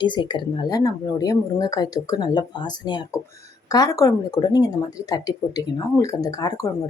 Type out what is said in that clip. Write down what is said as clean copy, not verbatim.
சேர்க்கறதுனால நம்மளுடைய முருங்கைக்காய் தொக்கு நல்ல வாசனையாக இருக்கும். காரக்குழம்புல கூட நீங்கள் இந்த மாதிரி தட்டி போட்டிங்கன்னா உங்களுக்கு அந்த காரக்குழம்போட.